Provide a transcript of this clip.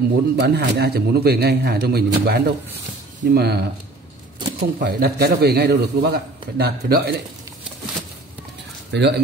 Muốn bán hàng thì ai chẳng muốn nó về ngay hàng cho mình thì mình bán đâu. Nhưng mà không phải đặt cái là về ngay đâu được các bác ạ, phải đặt phải đợi đấy, phải đợi.